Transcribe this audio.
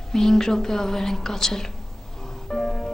Մի 5 րոպե վեր ենք կացել։